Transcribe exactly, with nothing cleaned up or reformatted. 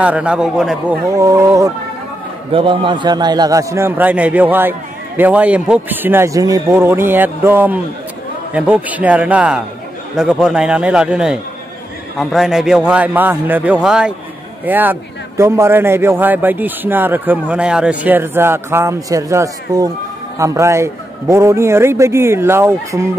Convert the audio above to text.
आरोना बावबो नै बहुद गोबां मानसिया नायलागासिनो। ओमफ्राय नै बेवहाय बेवहाय एम्फौ फिसिनाय जोंनि बर'नि एकदम एम्फौ फिसिनाय आरोना लोगोफोर, नायनानै लादो नै। ओमफ्राय नै बेवहाय मा होनो बेवहाय एकदमबारे नै बेवहाय बायदिसिना रोखोम होनाय आरो सेरजा, खाम, सेरजा, सिफुं, ओमफ्राय बर'नि ओरैबायदि लाव खुमब्रा।